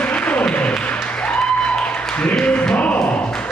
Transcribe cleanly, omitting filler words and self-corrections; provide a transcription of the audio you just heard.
James Hall.